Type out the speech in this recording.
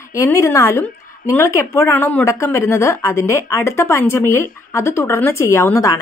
എന്നിരുന്നാലും നിങ്ങൾക്ക് എപ്പോഴാണോ മുടക്കം വരുന്നത് അതിന്റെ അടുത്ത പഞ്ചമിയിൽ അത് തുടർന്ന് ചെയ്യാവുന്നതാണ്.